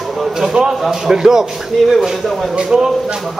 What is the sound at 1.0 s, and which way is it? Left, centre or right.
Speech, centre.